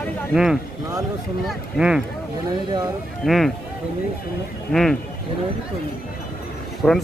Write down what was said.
40 86 90 89. Friends.